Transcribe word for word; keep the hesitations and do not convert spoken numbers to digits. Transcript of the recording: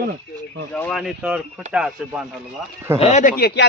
जवानी तोर खुट्टा से बांधल बा। ए देखिए क्या।